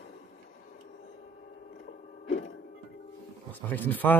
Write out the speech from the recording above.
Was mache ich denn falsch?